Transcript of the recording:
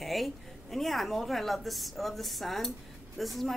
And yeah, I'm older. I love this. I love the sun. This is my